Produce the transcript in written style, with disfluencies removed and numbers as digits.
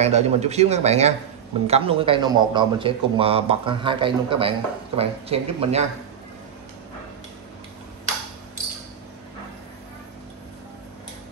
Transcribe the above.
Bạn đợi cho mình chút xíu nha các bạn nha. Mình cắm luôn cái cây no 1 rồi mình sẽ cùng bật hai cây luôn các bạn. Các bạn xem giúp mình nha.